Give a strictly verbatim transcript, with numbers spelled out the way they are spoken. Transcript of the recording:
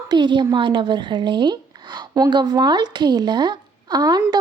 பிரியமானவர்களே, உங்கள் வாழ்க்கையில் ஆண்ட.